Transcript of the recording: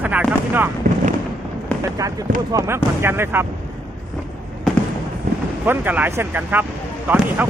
ขนาดครับพี่น้อง เป็นการจุดพลุทั่วเมืองขอนแก่นเลยครับ คนก็หลายเช่นกันครับ ตอนนี้เขา